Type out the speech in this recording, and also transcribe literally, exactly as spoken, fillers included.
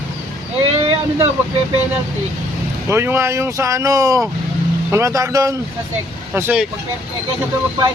Eh, ano daw, magpe-penalty O yung nga yung sa ano, ano ba tawag doon? Sa S E C. Kasi Magpe- eh, kaysa daw magbayad.